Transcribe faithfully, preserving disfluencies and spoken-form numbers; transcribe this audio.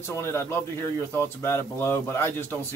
On it. I'd love to hear your thoughts about it below, but I just don't see